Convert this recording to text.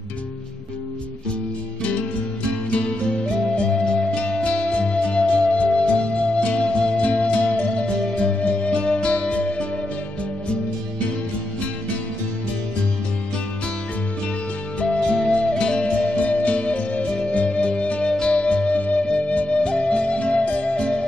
(no speech)